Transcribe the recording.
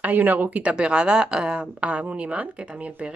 Hay una agujita pegada a un imán que también pegué.